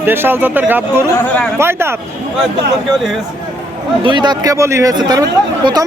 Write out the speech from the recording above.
দেশাল জাতের গাব গরু। কয় দাঁত? দুই দাঁত কেবলই হয়েছে। তার মানে প্রথম।